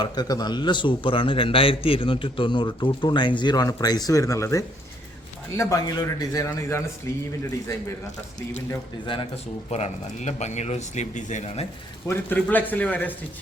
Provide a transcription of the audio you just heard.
വർക്കൊക്കെ നല്ല സൂപ്പറാണ്. 2290, 2290 ആണ് പ്രൈസ് വരുന്നുള്ളത്. നല്ല ഭംഗിയുള്ള ഒരു ഡിസൈനാണ്. ഇതാണ് സ്ലീവിന്റെ ഡിസൈൻ വരുന്നത് കേട്ടോ. സ്ലീവിന്റെ ഡിസൈനൊക്കെ സൂപ്പറാണ്. നല്ല ഭംഗിയുള്ള ഒരു സ്ലീവ് ഡിസൈനാണ്. ഒരു XXXL വരെ സ്റ്റിച്ച്.